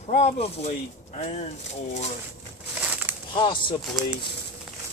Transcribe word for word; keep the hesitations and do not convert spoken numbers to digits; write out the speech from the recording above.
Probably iron ore, possibly.